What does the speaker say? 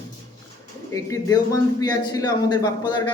একটি দেওবন্দ পেয়ার ছিল আমাদের বাপ্পাদার।